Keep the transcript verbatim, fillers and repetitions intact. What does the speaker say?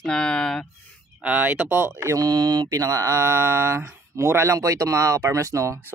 Na uh, ito po yung pinaka uh, mura lang po ito mga ka-farmers, no. So,